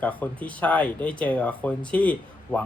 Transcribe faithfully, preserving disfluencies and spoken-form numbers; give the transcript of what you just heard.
กับคนที่ใช่ ได้เจอกับคนที่หวัง